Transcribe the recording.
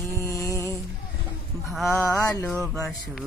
ভালোবাসো।